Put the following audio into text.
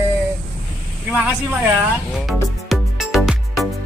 Terima kasih, Pak ya.